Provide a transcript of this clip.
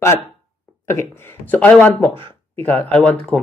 But okay, so I want more because I want to